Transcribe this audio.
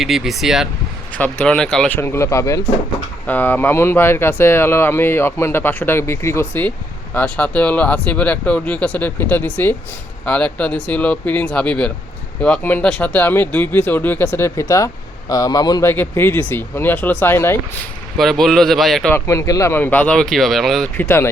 VCR সব ধরনের কালেকশনগুলো পাবেন। মামুন ভাইয়ের কাছে হলো আমি ওয়াকম্যানটা 500 টাকা বিক্রি করছি, আর সাথে হলো আসিফের একটা অডিও ক্যাসেটের ফিতা দিছি, আর একটা দিছি হলো প্রিন্স হাবিবের। এই ওয়াকম্যানটার সাথে আমি 2 পিস অডিও ক্যাসেটের ফিতা মামুন ভাইকে ফ্রি দিছি। উনি আসলে চাই নাই, পরে বললো যে ভাই একটা ওয়াকম্যান কিনলাম, আমি বাজাবো কীভাবে, আমার কাছে ফিতা নাই।